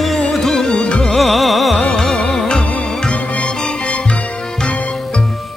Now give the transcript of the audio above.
돌아.